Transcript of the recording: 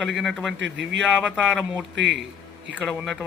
కలిగినటువంటి దివ్యావతారమూర్తి ఇక్కడ ఉన్నటువంటి.